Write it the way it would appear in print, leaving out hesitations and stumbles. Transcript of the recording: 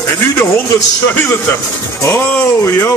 En nu de 170. Oh, joh.